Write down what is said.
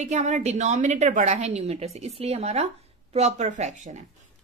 कि हमारा डिनोमिनेटर बड़ा है न्यूमरेटर से, इसलिए हमारा प्रॉपर फ्रैक्शन है।